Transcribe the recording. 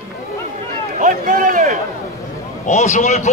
Možemo li?